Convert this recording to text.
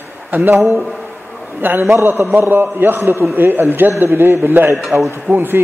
أنه يعني مرة مرة يخلط الجد باللعب، أو تكون فيه.